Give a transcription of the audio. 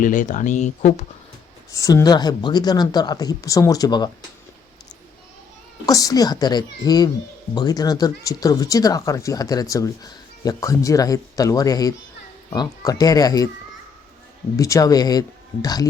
आहेत आणि खूप सुंदर आहे बघितल्यानंतर. आता ही समोरचे बघा कसले हत्यार आहेत हे. बघितल्यानंतर चित्र विचित्र आकाराची हत्यार आहेत सगळी. या खंजीर आहेत, तलवारी आहेत, कट्यारे आहेत, बिचावे आहेत, ढाली.